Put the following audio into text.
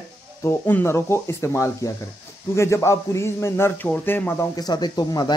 तो उन नरों को इस्तेमाल किया करें, क्योंकि जब आप कुरीज में नर छोड़ते हैं मादाओं के साथ, एक तो मादाएं।